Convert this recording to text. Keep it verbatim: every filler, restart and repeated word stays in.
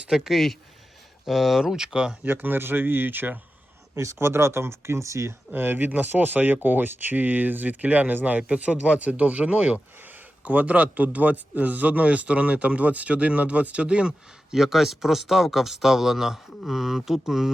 Такий е, ручка, як нержавіюча, із квадратом в кінці, е, від насоса якогось чи звідкіля, не знаю, п'ятсот двадцять довжиною. Квадрат тут двадцять, з одної сторони там двадцять один на двадцять один, якась проставка вставлена. М, Тут.